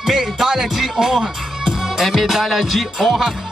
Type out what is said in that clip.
Medalha de honra. É medalha de honra.